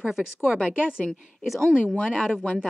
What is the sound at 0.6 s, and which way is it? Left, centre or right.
Speech, centre.